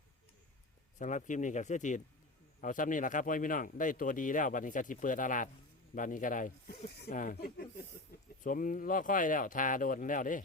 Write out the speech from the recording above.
สำหรับคลิปนี้ก็คือที่ เอาซ้ำนี่แหละครับพ่อพี่น้องได้ตัวดีแล้วบัดนี้ก็ที่เปิดอาลาดบัดนี้ก็ได้ สมล้อค่อยแล้วทาโดนแล้วเด้